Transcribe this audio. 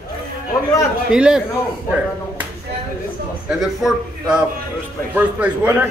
Philip. And the first place winner.